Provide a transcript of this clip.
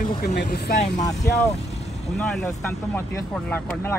Algo que me gusta demasiado, uno de los tantos motivos por la cual me la